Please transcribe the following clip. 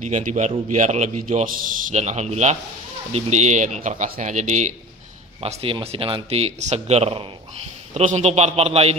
Diganti baru biar lebih jos, dan alhamdulillah dibeliin kerkasnya, jadi pasti mesinnya nanti seger. Terus untuk part-part lain.